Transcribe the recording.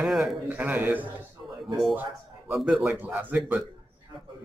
Kind of is most a bit like LASIK, but.